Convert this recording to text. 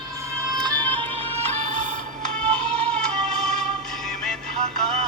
থেমে থাকা।